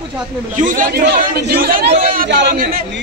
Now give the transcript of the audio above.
Use and throw जा रही है।